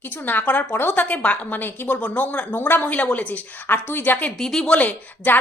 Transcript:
কিছু না করার পরেও তাকে মানে কি বলবো, নোংরা নোংরা মহিলা বলেছিস। আর তুই যাকে দিদি বলে, যার